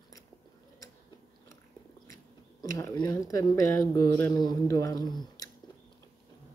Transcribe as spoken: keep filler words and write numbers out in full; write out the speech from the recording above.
Nah, ini tempe goreng mendoan.